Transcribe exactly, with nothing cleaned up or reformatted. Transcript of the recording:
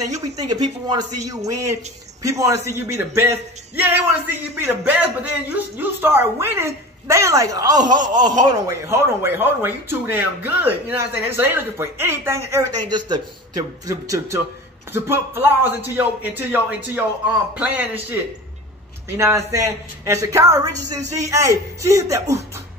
You be thinking people want to see you win. People want to see you be the best. Yeah, they want to see you be the best, but then you you start winning. They like, oh, hold, oh, hold on, wait, hold on, wait, hold on, wait. You too damn good. You know what I'm saying? So they looking for anything and everything just to to to to to, to put flaws into your into your into your um plan and shit. You know what I'm saying? And Sha'Carri Richardson, she, hey, she hit that. Ooh.